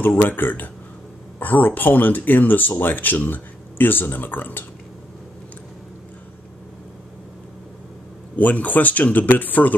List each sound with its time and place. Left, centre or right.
0.0 s speech: left
8.4 s speech: left